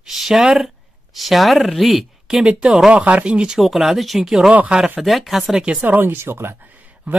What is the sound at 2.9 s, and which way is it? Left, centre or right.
Speech, right.